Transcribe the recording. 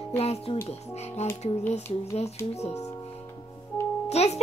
Let's do this. Let's do this, do this, do this. Just.